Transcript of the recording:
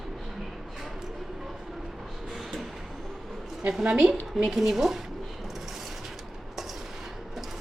এখন আমি মেখে নিব।